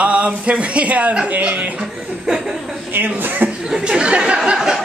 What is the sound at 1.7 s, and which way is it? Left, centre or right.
Speech, centre.